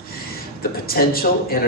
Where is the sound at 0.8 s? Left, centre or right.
Left.